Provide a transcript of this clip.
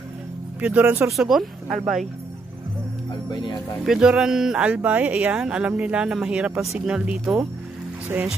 Pio Duran Sorsogon, Albay. Albay na yata. Pio Duran Albay, ayan, alam nila na mahirap ang signal dito. So ayan.